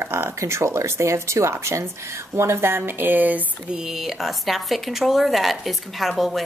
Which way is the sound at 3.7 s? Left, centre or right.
Centre.